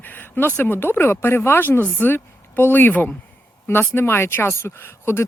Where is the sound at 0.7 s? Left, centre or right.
Left.